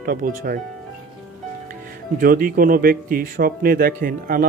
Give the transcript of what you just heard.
বোঝায়। যদি কোনো ব্যক্তি স্বপ্নে দেখেন আনা।